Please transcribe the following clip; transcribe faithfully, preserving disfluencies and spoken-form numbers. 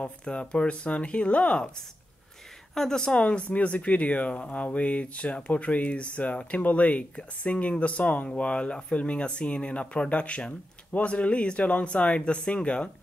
The person he loves. Uh, the song's music video, uh, which uh, portrays uh, Timberlake singing the song while uh, filming a scene in a production, was released alongside the single.